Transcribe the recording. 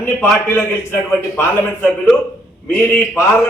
అన్ని పార్టీలో గెలిచినటువంటి పార్లమెంట్ సభ్యులు మీరు ఈ పార్లమెంట్.